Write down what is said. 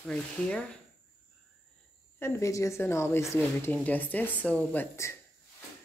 Right here. And videos don't always do everything justice, so but.